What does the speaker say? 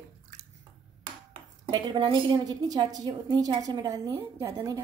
Batter बनाने के लिए हमें जितनी छाछ चाहिए उतनी ही छाछ हमें डालनी है, ज़्यादा नहीं।